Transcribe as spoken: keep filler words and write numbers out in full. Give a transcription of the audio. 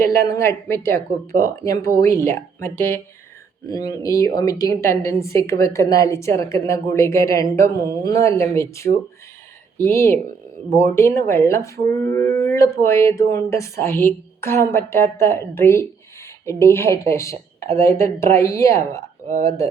എല്ലാം നിങ്ങൾ അഡ്മിറ്റാക്കും. ഇപ്പോൾ ഞാൻ പോയില്ല. മറ്റേ ഈ വൊമിറ്റിങ് ടെൻഡൻസിക്ക് വെക്കുന്ന അലിച്ചിറക്കുന്ന ഗുളിക രണ്ടോ മൂന്നോ എല്ലാം വെച്ചു. ഈ ബോഡിയിൽ നിന്ന് വെള്ളം ഫുള്ള് പോയതുകൊണ്ട് സഹിക്കാൻ പറ്റാത്ത ഡ്രീ ഡീഹൈഡ്രേഷൻ, അതായത് ഡ്രൈ ആവുക അത്.